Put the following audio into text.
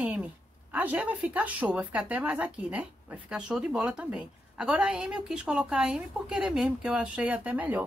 M. A G vai ficar show, vai ficar até mais aqui, né? Vai ficar show de bola também. Agora a M, eu quis colocar a M por querer mesmo, que eu achei até melhor.